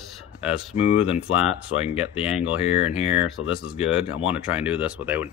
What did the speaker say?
As smooth and flat so I can get the angle here and here. So this is good. I want to try and do this without